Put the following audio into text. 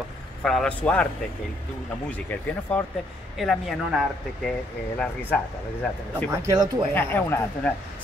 Fra la sua arte, che è la musica e il pianoforte, e la mia non arte, che è la risata. La risata. No, ma anche la tua è arte. È un'arte. No?